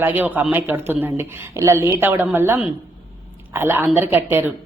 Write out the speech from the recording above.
అలాగే ఒక అమ్మాయి కడుతుందండి. ఇలా లేట్ అవ్వడం వల్ల అలా అందరు కట్టారు.